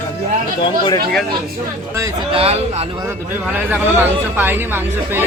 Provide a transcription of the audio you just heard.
কম করে, ঠিক আছে। হয়েছে ডাল আলু ভাজা দুটোই ভালো হয়েছে। এখনো মাংস পাইনি, মাংস পেলে।